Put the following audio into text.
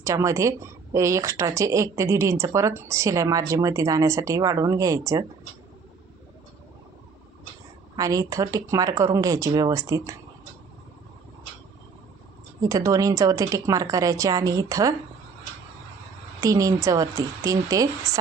त्याच्यामध्ये एक्स्ट्राचे 1 ते 1.5 इंच परत शिलाई मार्जिनमध्ये जाण्यासाठी वाढवून घ्यायचं आणि इथं टिकमार करून घ्यायची व्यवस्थित. इथं 2 इंचावरती टिकमार करायची आणि इथं 3 इंचावरती, 3 ते